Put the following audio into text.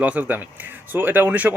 লসের দামে। সো এটা 1900।